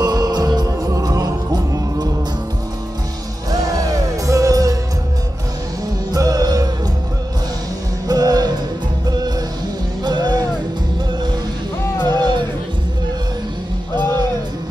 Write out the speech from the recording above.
Rocundo.